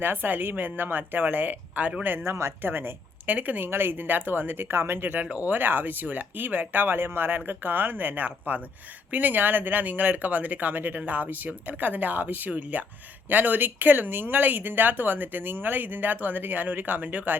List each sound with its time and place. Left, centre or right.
0.0 s speech: right
2.0 s speech: right
2.6 s speech: right